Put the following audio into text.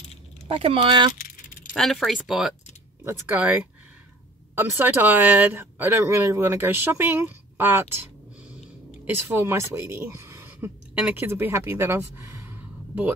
Back at Myer, found a free spot. Let's go. I'm so tired. I don't really want to go shopping, but it's for my sweetie. And the kids will be happy that I've bought.